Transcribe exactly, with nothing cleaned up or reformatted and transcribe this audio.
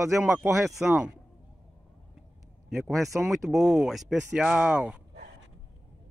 Fazer uma correção. E a correção muito boa, especial.